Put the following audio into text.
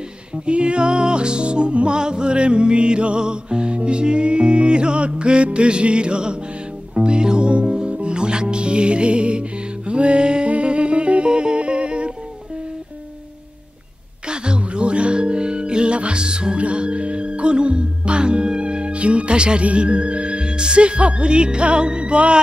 Y a su madre mira, gira que te gira, pero no la quiere ver. Cada aurora en la basura, con un pan y un tallarín, se fabrica un